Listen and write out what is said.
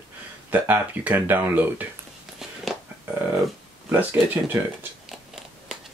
The app you can download. Let's get into it.